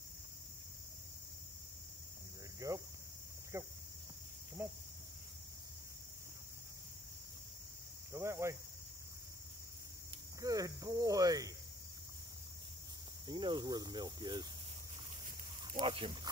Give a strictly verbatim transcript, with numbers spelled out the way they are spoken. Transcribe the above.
You ready to go? Let's go. Come on. Go that way. Good boy. He knows where the milk is. Watch him.